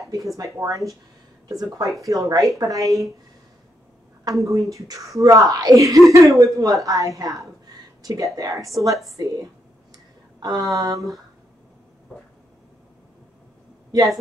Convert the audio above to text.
Because my orange doesn't quite feel right, but I'm going to try with what I have to get there. So let's see. Yes,